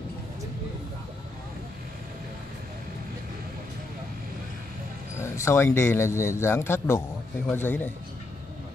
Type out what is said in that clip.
Sau anh đề là dáng thác đổ cái hoa giấy này.